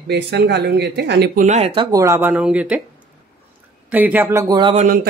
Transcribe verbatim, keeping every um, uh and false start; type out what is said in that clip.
बेसन घालून घेते आणि पुन्हा याचा गोळा बनवून घेते. तर इथे आपला गोळा बनवून.